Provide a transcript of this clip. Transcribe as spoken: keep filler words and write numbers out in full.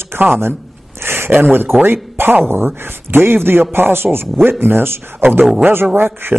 Common, and with great power gave the apostles witness of the resurrection.